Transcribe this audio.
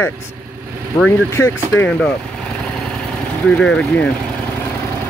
Next, bring your kickstand up. Let's do that again.